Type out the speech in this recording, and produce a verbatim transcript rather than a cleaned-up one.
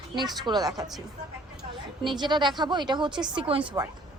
Next গুলো দেখাচ্ছি। Next যেটা দেখাবো, এটা হচ্ছে সিকোয়েন্স ওয়ার্ক।